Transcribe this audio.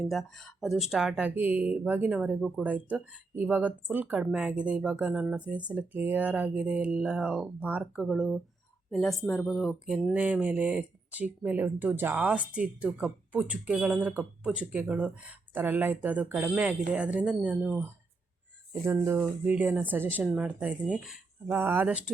ಅದು ಸ್ಟಾರ್ಟಾಗಿ ಇವಾಗಿನವರೆಗೂ ಕೂಡ ಇತ್ತು. ಇವಾಗ ಫುಲ್ ಕಡಿಮೆ ಆಗಿದೆ. ಇವಾಗ ನನ್ನ ಫೇಸಲ್ಲಿ ಕ್ಲಿಯರ್ ಆಗಿದೆ. ಎಲ್ಲ ಮಾರ್ಕ್ಗಳು, ಮೆಲಸ್ಮ ಇರ್ಬೋದು, ಕೆನ್ನೆ ಮೇಲೆ, ಚೀಕ್ ಮೇಲೆ ಅಂತೂ ಜಾಸ್ತಿ ಇತ್ತು. ಕಪ್ಪು ಚುಕ್ಕೆಗಳಂದರೆ ಕಪ್ಪು ಚುಕ್ಕೆಗಳು ಆ ಥರ ಎಲ್ಲ ಇತ್ತು. ಅದು ಕಡಿಮೆ ಆಗಿದೆ. ಅದರಿಂದ ನಾನು ಇದೊಂದು ವೀಡಿಯೋನ ಸಜೆಷನ್ ಮಾಡ್ತಾಯಿದ್ದೀನಿ. ಆದಷ್ಟು.